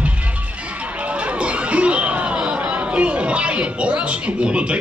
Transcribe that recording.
Well, hiya, folks. Want to take